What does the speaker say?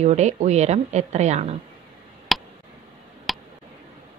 ഉയരം എത്രയാണ്?